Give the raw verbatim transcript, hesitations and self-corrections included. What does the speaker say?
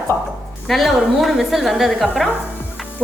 பார்ப்போம். நல்ல ஒரு மூணு விசில் வந்ததுக்கப்புறம்.